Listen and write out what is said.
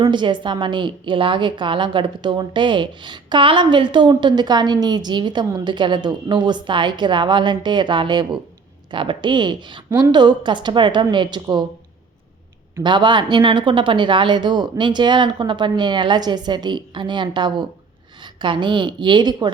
ఎల్లుండి చేస్తామని ఇలాగే కాలం గడుపుతూ ఉంటే కాలం వెళ్తూ ఉంటుంది, కానీ నీ జీవితం ముందుకెళ్ళదు. నువ్వు స్థాయికి రావాలంటే రాలేవు. కాబట్టి ముందు కష్టపడటం నేర్చుకో. బాబా, నేను అనుకున్న పని రాలేదు, నేను చేయాలనుకున్న పని నేను ఎలా చేసేది అని అంటావు. కానీ ఏది కూడా.